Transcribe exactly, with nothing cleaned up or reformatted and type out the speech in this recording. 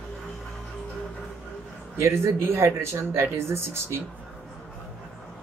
Here is the dehydration, that is the sixty.